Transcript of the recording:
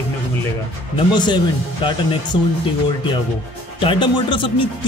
देखने को मिलेगा। Number 7, Tata Nexon, Tigor, Tiago. Tata Motors अपनी